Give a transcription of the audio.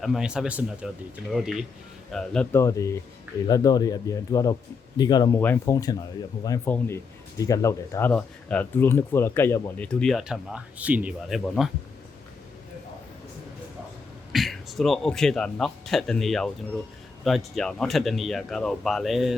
MI Service Center ကျတော့ဒီကျွန်တော်တို့ဒီလက်တော့တွေအပြင်သူကတော့ဒီကတော့ mobile phone ထင်တာပဲ။ Mobile phone တွေဒီကလောက်တယ်ဒါကတော့အဲသူတို့နှစ်ခုကတော့ကပ်ရက်ပေါ့လေဒုတိယအထပ်မှာရှိနေပါတယ်ပေါ့နော်ဆိုတော့ okay ဒါနောက်ထပ်တနေရာကိုကျွန်တော်တို့တွားကြည့်ကြအောင်။နောက်ထပ်တနေရာကတော့ဘာလဲ။